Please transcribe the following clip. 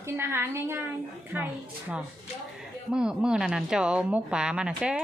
กินอาหารง่ายๆ ไข่ บ่ มื้อนั้นเจ้าเอาหมกปลามาน่ะแซ่